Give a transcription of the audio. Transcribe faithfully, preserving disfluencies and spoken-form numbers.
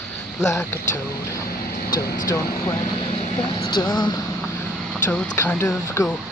Like a toad. Toads don't quack, that's dumb. Toads kind of go.